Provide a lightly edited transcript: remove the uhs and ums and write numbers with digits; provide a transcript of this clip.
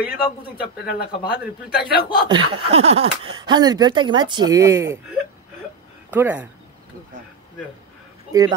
일반 구독자 빼달라 하면 하늘이 별따기라고. 하늘이 별 따기 맞지. 그래. 네. 일반.